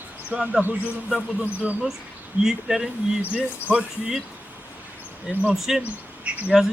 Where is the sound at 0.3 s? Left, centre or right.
Centre.